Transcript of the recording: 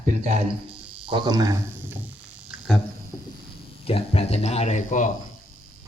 เป็นการขอขมา ครับ จะปรารถนาอะไรก็